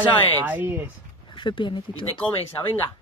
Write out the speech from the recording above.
Eso es. Ahí es. Fe pianetito. Y te come esa, venga.